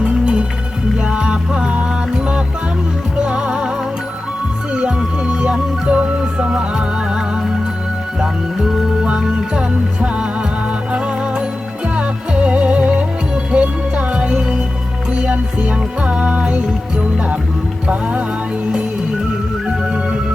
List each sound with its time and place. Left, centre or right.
0.0 s music: right
4.7 s music: centre
5.9 s music: right; by 8.9 s centre
9.6 s music: right
19.6 s music: centre